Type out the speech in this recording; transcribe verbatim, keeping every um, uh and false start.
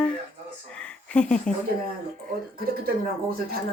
어제는 어, 그저께 전에는 거기서 자는.